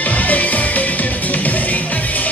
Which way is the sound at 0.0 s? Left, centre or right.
Left.